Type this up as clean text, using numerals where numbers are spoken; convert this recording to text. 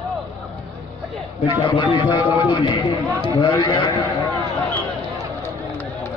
نکا بھٹی صاحب، توجہ جی۔ Very good.